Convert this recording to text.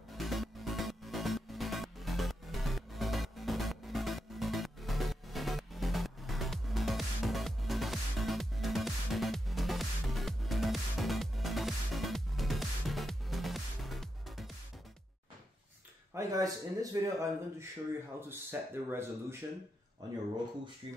Hi guys, in this video I'm going to show you how to set the resolution on your Roku Stream.